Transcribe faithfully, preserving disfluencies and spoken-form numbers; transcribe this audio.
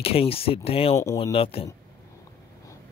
Can't sit down on nothing.